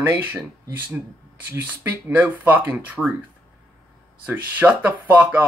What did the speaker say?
Nation. You speak no fucking truth. So shut the fuck up.